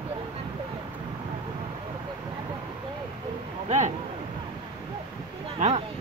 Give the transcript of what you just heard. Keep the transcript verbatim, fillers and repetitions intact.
ណែណា។